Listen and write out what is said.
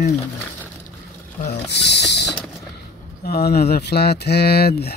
What else? Another flathead.